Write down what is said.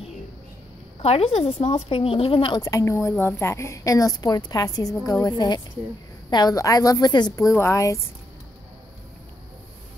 Carter's is the smallest preemie, and even that looks, I know I love that. And those sports passies would go with it. Too. That was, I love with his blue eyes.